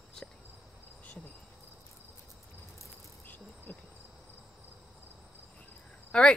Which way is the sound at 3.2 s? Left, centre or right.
Left.